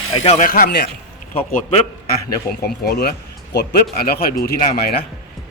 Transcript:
ไอ้เจ้า vacuum เนี่ย พอกดปุ๊บอ่ะเดี๋ยวผมขอดูนะ กดปุ๊บอ่ะแล้วค่อยดูที่หน้าไมค์นะ